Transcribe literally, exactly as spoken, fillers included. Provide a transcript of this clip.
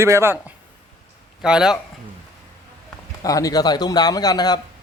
พี่เป็นไงบ้าง กายแล้ว อ่านี่ก็ใส่ตุ้มดามเหมือนกันนะครับ